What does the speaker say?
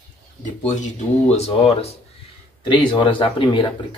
Depois de 2 horas, 3 horas da primeira aplicação.